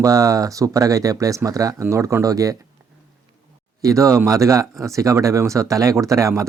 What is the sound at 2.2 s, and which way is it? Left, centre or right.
Speech, right.